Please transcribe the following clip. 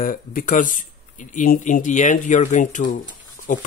Because in the end you're going to open.